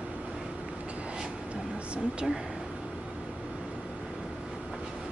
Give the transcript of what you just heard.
Okay, down the center.